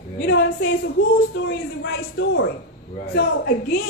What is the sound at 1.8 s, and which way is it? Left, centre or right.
Speech, left.